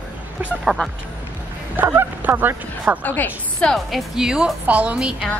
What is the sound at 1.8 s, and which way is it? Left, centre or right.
A woman's voice, right.